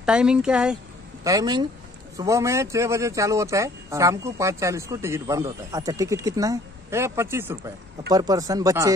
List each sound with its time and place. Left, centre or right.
0.0 s speech: centre
1.2 s speech: centre